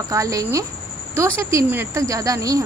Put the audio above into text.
पका लेंगे, 2 से 3 मिनट तक, ज़्यादा नहीं।